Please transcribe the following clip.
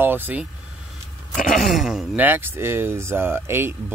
Policy. Next is 8.